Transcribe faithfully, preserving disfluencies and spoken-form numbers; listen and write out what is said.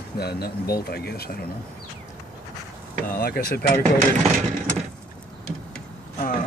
Uh, nut and bolt, I guess. I don't know. Uh, like I said, powder coated. Uh,